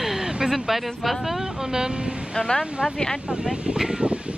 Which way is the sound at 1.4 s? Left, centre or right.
Right.